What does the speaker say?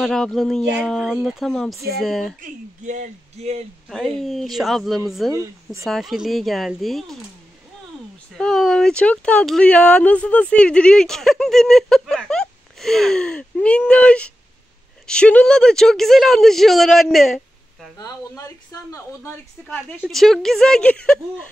Var ablanın ya, anlatamam size. Gel bakayım, gel gel gel. Ay, şu ablamızın misafirliğe geldik. Ay, çok tatlı ya. Nasıl da sevdiriyor kendini. Bak. Minnoş. Şununla da çok güzel anlaşıyorlar anne. Ha, onlar ikisi kardeş gibi. Çok güzel. Bu.